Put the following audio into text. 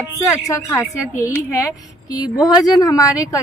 सबसे अच्छा खासियत यही है कि बहुत जन हमारे।